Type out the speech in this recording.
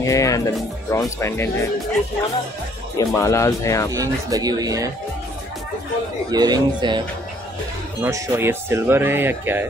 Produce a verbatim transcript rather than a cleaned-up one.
है and then bronze pendant है। ये मालाज हैं, रिंग्स लगी हुई हैं, इयरिंग्स हैं। Not sure ये सिल्वर है या क्या है।